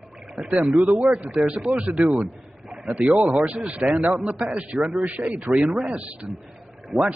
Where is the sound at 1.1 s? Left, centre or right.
Right.